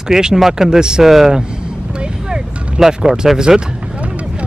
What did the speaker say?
Ești numai când îs lifeguards, ai văzut?